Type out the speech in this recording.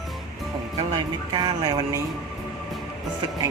ผมก็เลยไม่กล้าเลยวันนี้ รู้สึก